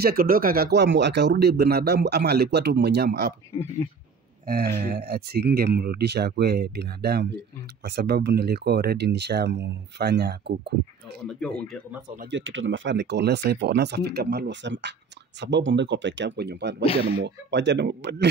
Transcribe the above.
Kidogo akakuwa akarudi binadamu ama alikuwa tu mnyama hapo? Singemrudisha akuwe binadamu kwa sababu nilikuwa already nishamfanya kuku. Unajua kitu nimefanya nikaoleza hivyo, unaweza fika mahali useme, "Ah, sababu niko peke yangu nyumbani, wacha.